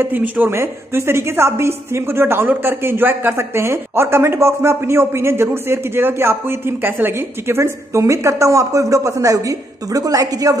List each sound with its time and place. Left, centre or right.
0.0 s a woman's voice: right